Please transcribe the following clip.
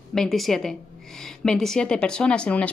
27. 27 personas en un